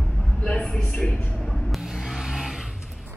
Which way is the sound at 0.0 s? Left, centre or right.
Centre.